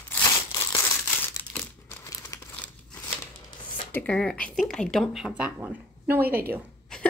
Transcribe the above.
Sticker. I think I don't have that one. No, wait, I do.